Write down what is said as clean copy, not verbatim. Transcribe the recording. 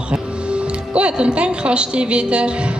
Gut, und dann kannst du dich wieder